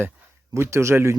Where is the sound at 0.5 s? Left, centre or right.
Right.